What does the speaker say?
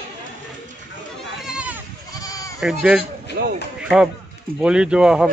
এদের সব বলি দেওয়া হবে।